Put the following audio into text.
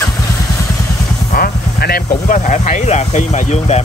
Đó, anh em cũng có thể thấy là khi mà Dương đề.